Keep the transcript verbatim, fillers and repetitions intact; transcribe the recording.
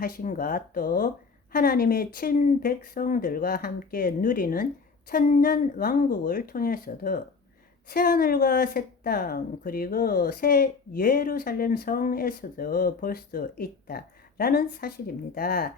하심과 또 하나님의 친백성들과 함께 누리는 천년 왕국을 통해서도 새하늘과 새 땅 그리고 새 예루살렘 성에서도 볼 수 있다라는 사실입니다.